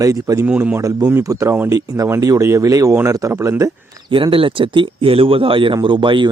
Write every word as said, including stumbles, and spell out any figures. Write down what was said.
ரெண்டாயிரத்தி பதிமூணு மாடல் பூமிபுத்ரா வண்டி. இந்த வண்டியுடைய விலை ஓனர் தரப்புலேருந்து இரண்டு லட்சத்தி எழுபதாயிரம் ரூபாய்.